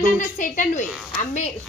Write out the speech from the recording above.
ନା, ସେଇଟା ନୁହେଁ, ଆମେ।